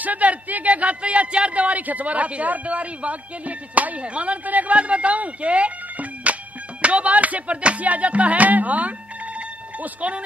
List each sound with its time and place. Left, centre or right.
0.0 s speech: right